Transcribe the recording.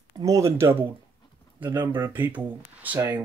More than doubled the number of people saying.